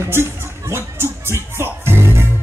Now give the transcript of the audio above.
2, 1, 2, 3, 4.